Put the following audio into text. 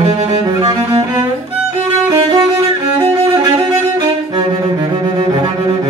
(no speech)